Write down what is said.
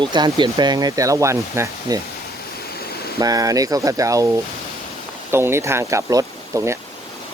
การเปลี่ยนแปลงในแต่ละวันนะนี่ มานี่เขาก็จะเอา ตรงนี้ทางกลับรถตรงเนี้ย